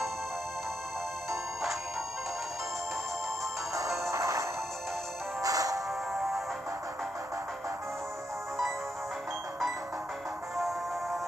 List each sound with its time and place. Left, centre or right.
1.3 s music: centre
4.1 s music: right
5.4 s music: right
6.1 s music: centre